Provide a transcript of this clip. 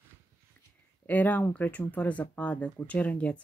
Era un Crăciun fără zăpadă, cu cer înghețat.